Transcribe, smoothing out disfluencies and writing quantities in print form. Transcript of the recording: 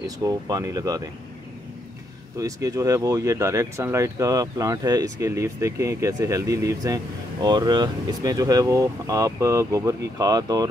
इसको पानी लगा दें। तो इसके जो है वो ये डायरेक्ट सनलाइट का प्लांट है। इसके लीव्स देखें कैसे हेल्दी लीव्स हैं और इसमें जो है वो आप गोबर की खाद और।